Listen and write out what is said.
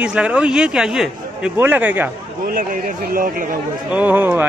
लग रहा है। ये क्या, ये गोलक है क्या? गोलक है, इधर से लॉक लगा हुआ है। ओहो।